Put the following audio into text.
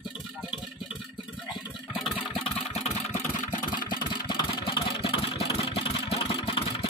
(no speech)